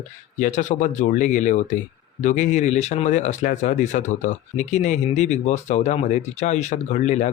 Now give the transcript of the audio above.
याच्यासोबत जोडले गेले होते. दोघेही रिलेशनमध्ये असल्याचं दिसत होतं. निकीने हिंदी बिग बॉस 14मध्ये तिच्या आयुष्यात घडलेल्या.